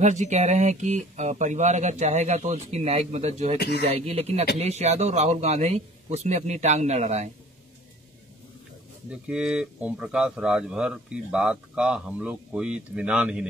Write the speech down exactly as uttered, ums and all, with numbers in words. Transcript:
जी कह रहे हैं कि परिवार अगर चाहेगा तो उसकी न्यायिक मदद जो है की जाएगी, लेकिन अखिलेश यादव और राहुल गांधी उसमें अपनी टांग न लड़ाएं। देखिए, ओम प्रकाश राजभर की बात का हम लोग कोई इत्मीनान ही नहीं।